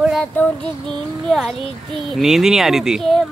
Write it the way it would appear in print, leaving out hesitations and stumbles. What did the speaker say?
रहा था, मुझे नींद नहीं आ रही थी। नींद ही नहीं आ रही थी।